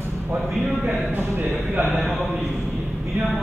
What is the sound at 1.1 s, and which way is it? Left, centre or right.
Speech, right.